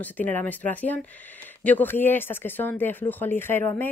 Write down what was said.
Se tiene la menstruación. Yo cogí estas que son de flujo ligero a medio.